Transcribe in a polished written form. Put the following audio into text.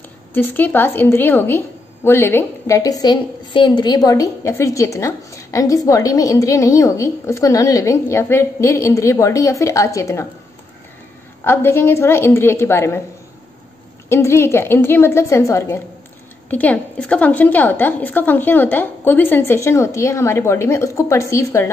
जिसके पास इंद्रिय होगी वो living, that is सेंद्रिय बॉडी या फिर चेतना, एंड जिस बॉडी में इंद्रिय नहीं होगी उसको नॉन लिविंग या फिर निर इंद्रिय बॉडी या फिर अचेतना। अब देखेंगे थोड़ा इंद्रिय के बारे में। इंद्रिय क्या? इंद्रिय मतलब सेंस ऑर्गन, ठीक है। इसका फंक्शन क्या होता है? इसका फंक्शन होता है कोई भी सेंसेशन होती है हमारे बॉडी में उसको परसीव करना।